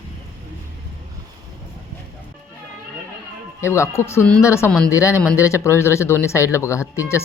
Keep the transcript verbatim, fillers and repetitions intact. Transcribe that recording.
हे बघा, खूप सुंदर असं मंदिर आहे आणि मंदिराच्या प्रवेशद्वाराच्या दोन्ही साईडला बघा हत्तींच्या.